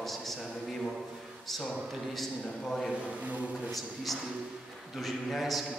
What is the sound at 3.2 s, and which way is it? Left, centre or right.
Speech, right.